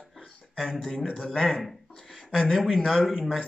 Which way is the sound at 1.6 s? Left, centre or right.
Centre.